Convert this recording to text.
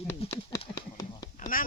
เอามา